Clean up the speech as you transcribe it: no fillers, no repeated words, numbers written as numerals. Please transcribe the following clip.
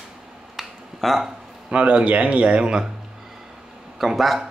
Đó, nó đơn giản như vậy mọi người. Công tắc.